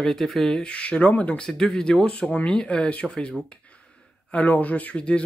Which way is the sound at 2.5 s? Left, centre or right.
Left.